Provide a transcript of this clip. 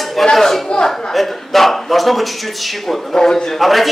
Это, щекотно. Да, должно быть чуть-чуть щекотно. Но обратите